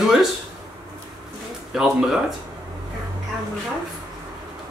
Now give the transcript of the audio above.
Doe eens. Je haalt hem eruit. Ja, ik haal hem eruit.